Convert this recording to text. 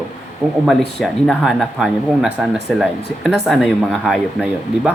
Kung umalis yan, hinahanap-hanap kung nasaan na sila, nasaan na yung mga hayop na yon, di ba?